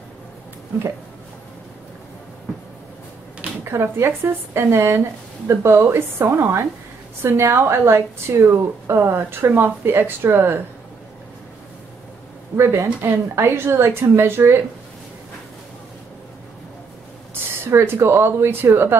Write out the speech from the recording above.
Okay. Cut off the excess, and then the bow is sewn on. So now I like to trim off the extra ribbon, and I usually like to measure it for it to go all the way to about